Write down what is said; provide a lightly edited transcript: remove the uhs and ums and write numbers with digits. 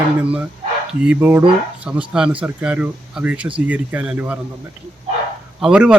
നിന്ന് ടീ ബോർഡോ സംസ്ഥാന സർക്കാരോ അപേക്ഷ സ്വീകരിക്കാൻ അനുവാദം തന്നിട്ടില്ല. അവർ.